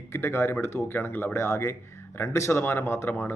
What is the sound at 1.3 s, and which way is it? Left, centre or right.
Speech, left.